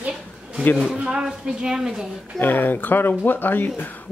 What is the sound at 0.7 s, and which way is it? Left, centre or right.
A woman's voice, centre.